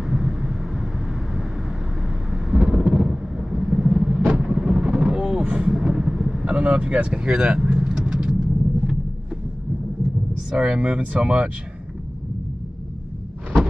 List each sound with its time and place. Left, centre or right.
0.0 s vehicle: centre
6.4 s vehicle: right
10.5 s speech: centre